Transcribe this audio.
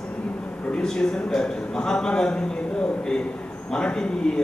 Produce చేశాను, direct చేశాను. మహాత్మా గాంధీ మీద ఒకటి మన టీవీ.